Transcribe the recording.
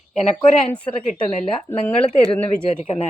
എനക്കൊരു answer കിട്ടുന്നില്ല, നിങ്ങൾ തരുമെന്ന് വിചാരിക്കുന്നത്.